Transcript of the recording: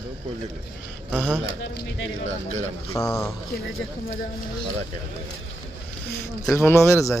Aha. Ha. Telefon nomeringizni.